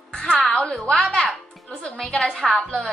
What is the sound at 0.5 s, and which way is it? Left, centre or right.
Speech, left.